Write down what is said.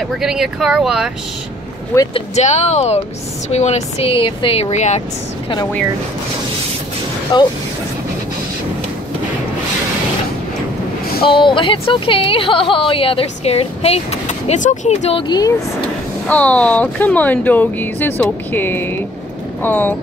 We're getting a car wash with the dogs. We want to see if they react kind of weird. Oh. Oh, it's okay. Oh yeah, they're scared. Hey, it's okay, doggies. Oh, come on, doggies. It's okay. Oh.